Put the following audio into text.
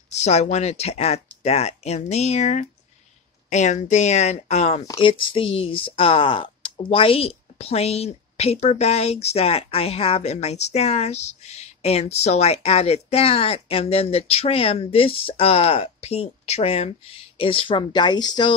So I wanted to add that in there. And then it's these white plain paper bags that I have in my stash. And so I added that. And then the trim, this pink trim is from Daiso.